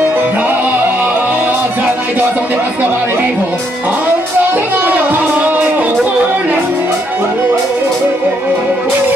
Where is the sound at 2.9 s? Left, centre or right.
Right.